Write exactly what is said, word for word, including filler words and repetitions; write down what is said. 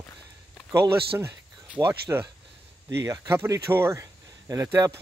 Go listen, watch the, the uh, company tour, and at that point,